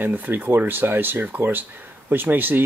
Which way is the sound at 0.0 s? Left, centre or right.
Right.